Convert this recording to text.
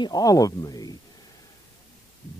All of me.